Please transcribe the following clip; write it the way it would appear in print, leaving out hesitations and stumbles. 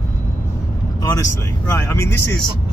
Honestly, right, I mean, this is...